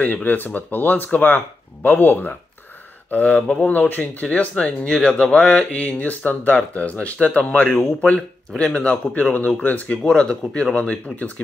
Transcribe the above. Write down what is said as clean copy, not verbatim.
Привет всем от Полонского. Бавовна. Бавовна очень интересная, не рядовая и нестандартная. Значит, это Мариуполь, временно оккупированный украинский город, оккупированный путинскими.